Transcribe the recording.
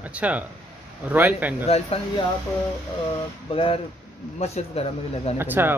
अच्छा, royal फैंगर। Royal फैंगर ये आप बगैर मस्जिद वगैरह में भी लगाने। अच्छा।